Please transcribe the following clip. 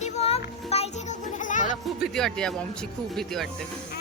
पाहिजे का कुणाला? मला खूप भीती वाटते या बॉम्बची, खूप भीती वाटते.